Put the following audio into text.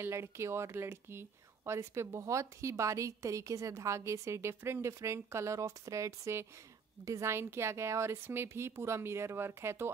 लड़के और लड़की, और इस पे बहुत ही बारीक तरीके से धागे से different different colour of thread से डिज़ाइन किया गया है और इसमें भी पूरा मिरर वर्क है। तो।